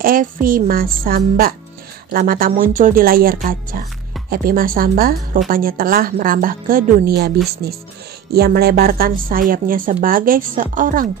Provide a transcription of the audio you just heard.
Evi Masamba. Lama tak muncul di layar kaca, Evi Masamba rupanya telah merambah ke dunia bisnis. Ia melebarkan sayapnya sebagai seorang